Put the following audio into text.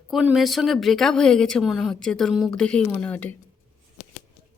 কোন মেয়ের সঙ্গে ব্রেকআপ হয়ে গেছে মনে হচ্ছে, তোর মুখ দেখেই মনে ওঠে।